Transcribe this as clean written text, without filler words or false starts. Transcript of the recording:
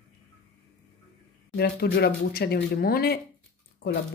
Grattugio la buccia di un limone con la